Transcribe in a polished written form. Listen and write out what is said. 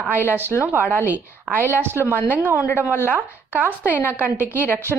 ఐలాష్లను వాడాలి. ఐలాష్లు మందంగా ఉండడం వల్ల కాస్తైనా కంటికి రక్షణ.